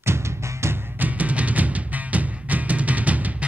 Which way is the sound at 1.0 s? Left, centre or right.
Right.